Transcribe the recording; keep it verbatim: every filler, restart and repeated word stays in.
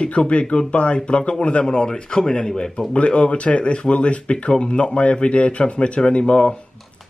It could be a good buy, but I've got one of them on order. It's coming anyway, but will it overtake this? Will this become not my everyday transmitter anymore?